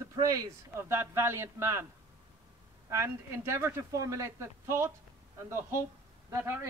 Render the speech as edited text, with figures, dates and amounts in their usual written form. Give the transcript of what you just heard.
The praise of that valiant man and endeavour to formulate the thought and the hope that are